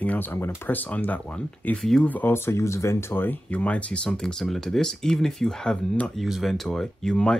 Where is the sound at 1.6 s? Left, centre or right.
Left.